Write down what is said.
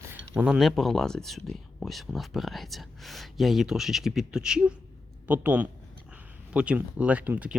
Вона не пролазить сюди. Ось вона впирається. Я її трошечки підточив, потім легким таким.